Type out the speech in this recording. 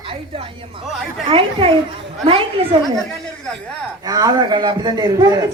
Item ஐயம்மா. ஐட்டா மைக்ல சொல்லு. என் ஆதார் கார்டுல அப்படிதான் இருக்கு.